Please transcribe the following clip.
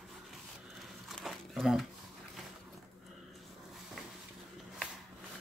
Come on.